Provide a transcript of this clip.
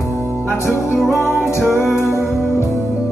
I took the wrong turn.